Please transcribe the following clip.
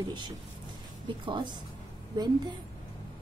Because when the